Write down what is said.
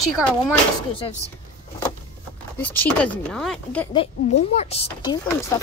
Chica are Walmart exclusives. This Chica's not. Walmart stealing stuff.